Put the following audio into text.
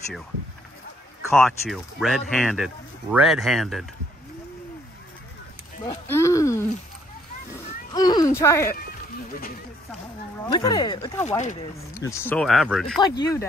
You. Caught you. Red-handed. Red-handed. Try it. Look at it. Look how white it is. It's so average. It's like you, Dad.